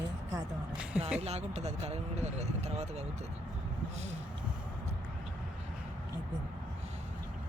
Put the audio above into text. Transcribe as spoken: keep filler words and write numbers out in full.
కాదు. రాయి లాగుంటుంది అది, కరగని కూడా కరగదు, తర్వాత కరుగుతుంది. అయిపోయింది.